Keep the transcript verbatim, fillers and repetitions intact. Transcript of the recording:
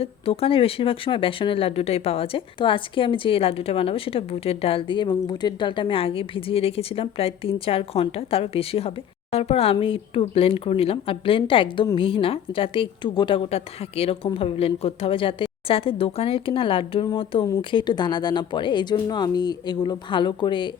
দোকানে বেশিরভাগ সময় বেসনের লাড্ডুটাই পাওয়া যায়। তো আজকে আমি যে লাড্ডুটা বানাবো সেটা বুটের ডাল দিয়ে, এবং বুটের ডালটা আমি আগে ভিজিয়ে রেখেছিলাম প্রায় তিন চার ঘন্টা, তারও বেশি হবে। তারপর আমি একটু ব্লেন্ড করে নিলাম, আর ব্লেন্ডটা একদম মিহি না, যাতে একটু গোটা গোটা থাকে এরকমভাবে ব্লেন্ড করতে হবে, যাতে যাতে দোকানের কেনা লাড্ডুর মতো মুখে একটু দানা দানা পড়ে। এই জন্য আমি এগুলো ভালো করে।